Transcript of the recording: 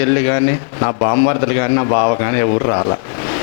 చెల్లి కానీ, నా బామ్మర్దులు కానీ, నా బావ కానీ ఎవరు రాలే.